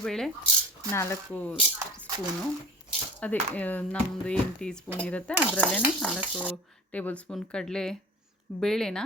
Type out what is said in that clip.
ಬೇಳೆ 4 ಸ್ಪೂನು, ಅದೇ ನಮ್ಮದು ಏನು ಟೀ ಸ್ಪೂನ್ ಇರುತ್ತೆ ಅದರಲ್ಲೇ 4 ಟೇಬಲ್ ಸ್ಪೂನ್ ಕಡಲೆ ಬೇಳೆನ.